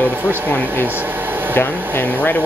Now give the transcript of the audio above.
So the first one is done, and right away.